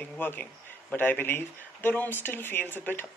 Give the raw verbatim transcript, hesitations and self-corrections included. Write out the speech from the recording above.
Working, but I believe the room still feels a bit.